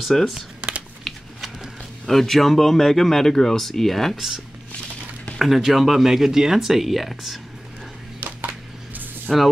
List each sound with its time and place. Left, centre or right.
0.0 s speech: centre
5.4 s speech: centre
8.2 s a sound: right
9.3 s speech: centre